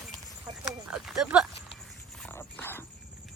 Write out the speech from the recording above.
ಅತ್ತಪ್ಪ.